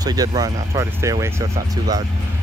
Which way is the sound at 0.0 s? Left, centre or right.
Centre.